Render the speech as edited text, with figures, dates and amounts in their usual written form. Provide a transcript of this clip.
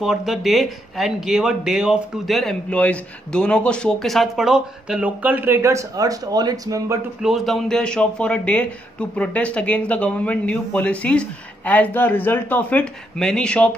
For the day and gave a day off to their employees. दोनों को सो के साथ पढ़ो। The local traders urged all its member to close down their shop for a day to protest against the government new policies. As the result of it, many shop